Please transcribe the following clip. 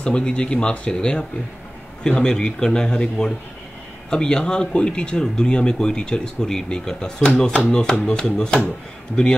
समझ लीजिए कि मार्क्स चले गए आपके। फिर हमें रीड करना है हर एक वर्ड। अब यहाँ कोई टीचर, दुनिया में कोई टीचर इसको रीड नहीं करता। सुन लो सुन लो सुन लो सुन लो सुन लो, दुनिया।